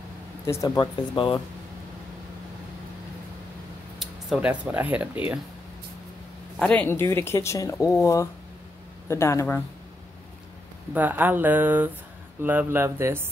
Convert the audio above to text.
Just a breakfast bar. So that's what I had up there. I didn't do the kitchen or the dining room. But I love, love, love this.